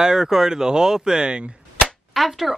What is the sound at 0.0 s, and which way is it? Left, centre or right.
Speech, centre.